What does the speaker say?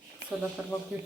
चला तर मग.